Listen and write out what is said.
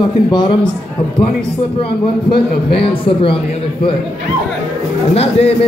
Fucking bottoms, a bunny slipper on one foot and a Van slipper on the other foot. And that day it made